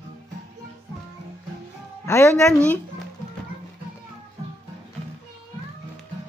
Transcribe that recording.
Ayo nyanyi.